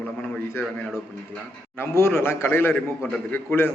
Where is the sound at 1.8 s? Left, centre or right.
Left.